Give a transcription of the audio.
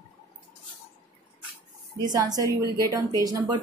This answer you will get on page number